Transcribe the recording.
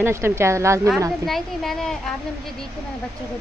ना इस टाइम चाय लाजमी बनाती हूँ। बनाई थी मैंने, आपने मुझे दी थी, मैंने बच्चों को।